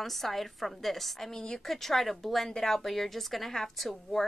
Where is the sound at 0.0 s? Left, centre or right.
Centre.